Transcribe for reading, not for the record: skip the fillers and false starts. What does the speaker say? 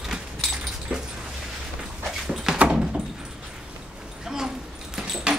Come on.